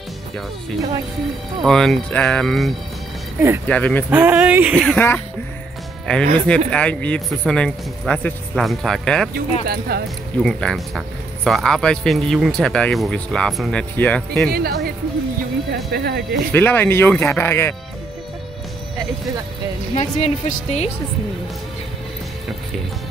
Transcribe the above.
Yoshi. Und ja, wir müssen jetzt irgendwie zu so einem, was ist das, Landtag, gell? Jugendlandtag. Jugendlandtag. So, aber ich will in die Jugendherberge, wo wir schlafen und nicht hier hin. Wir gehen auch jetzt nicht in die Jugendherberge. Ich will aber in die Jugendherberge. Ich will Maximilian, du verstehst es nicht. Okay.